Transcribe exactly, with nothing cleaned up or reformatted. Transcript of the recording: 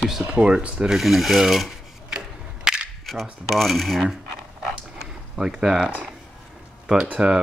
Two supports that are gonna go across the bottom here, like that. But uh,